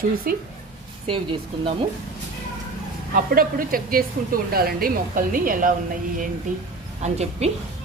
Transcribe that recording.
చూసి సేవ్ చేసుకుందాము. అప్పుడప్పుడు చెక్ చేసుకుంటూ ఉండాలండి మొక్కల్ని, ఎలా ఉన్నాయి ఏంటి అని చెప్పి.